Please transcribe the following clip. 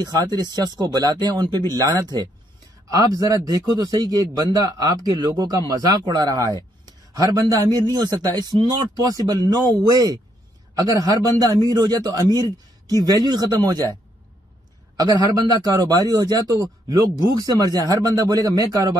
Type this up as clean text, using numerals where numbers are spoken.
खातिर इस शख्स को बुलाते हैं, उन पे भी लानत है। आप जरा देखो तो सही कि एक बंदा आपके लोगों का मजाक उड़ा रहा है। हर बंदा अमीर नहीं हो सकता, it's not possible, no way। अगर हर बंदा अमीर हो जाए तो अमीर की वैल्यू खत्म हो जाए। अगर हर बंदा कारोबारी हो जाए तो लोग भूख से मर जाए। हर बंदा बोलेगा मैं कारोबारी।